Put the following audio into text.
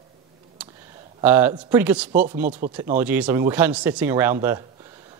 It's pretty good support for multiple technologies. I mean, we're kind of sitting around the